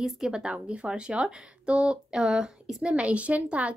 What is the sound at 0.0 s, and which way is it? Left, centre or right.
A woman's voice, centre.